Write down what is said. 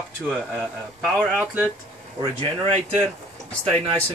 To a power outlet or a generator. Stay nice.